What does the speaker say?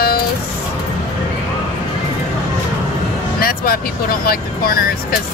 And that's why people don't like the corners, because